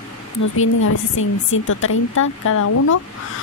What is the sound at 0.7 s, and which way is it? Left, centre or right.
Speech, left.